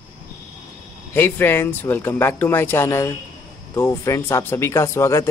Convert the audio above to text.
Hey friends, welcome back to my channel. तो friends, आप सभी का स्वागत।